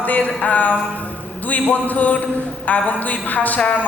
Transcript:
আমাদের দুই বন্ধুর এবং দুই ভাষার।